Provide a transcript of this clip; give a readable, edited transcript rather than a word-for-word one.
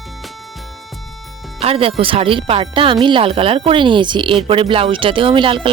আর দেখো শাড়ির পাড়টা আমি লাল কালার করে নিয়েছি। এরপরে ব্লাউজটাতেও আমি লাল কালার।